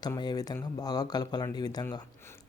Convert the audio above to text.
అయ్యే విధంగా బాగా కలపాలండి. ఈ విధంగా.